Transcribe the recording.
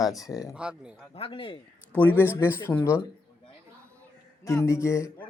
আছে। পরিবেশ বেশ সুন্দর। তিন দিকে।